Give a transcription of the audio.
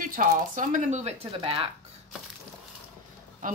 Too tall, so I'm going to move it to the back. I'll